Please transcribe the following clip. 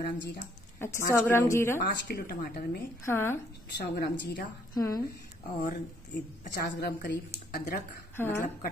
ग्राम जीरा। अच्छा, 100 ग्राम जीरा। 5 किलो टमाटर में। हाँ। 100 ग्राम जीरा। और 50 ग्राम करीब अदरक। हाँ। मतलब।